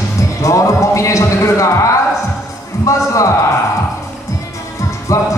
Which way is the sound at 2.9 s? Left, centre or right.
Left.